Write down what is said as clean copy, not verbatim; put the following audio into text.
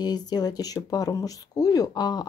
сделать еще пару мужскую, а